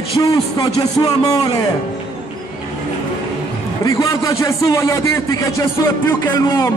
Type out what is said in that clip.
Giusto, Gesù amore. Riguardo a Gesù voglio dirti che Gesù è più che un uomo.